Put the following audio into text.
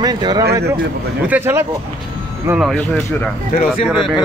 ¿Verdad, maestro? ¿Usted es chalaco? No, no, yo soy de Piura. Pero siempre,